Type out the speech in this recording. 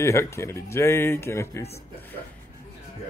Kennedy J, Kennedy.